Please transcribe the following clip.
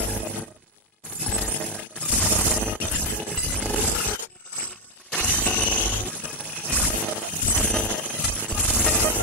(no speech)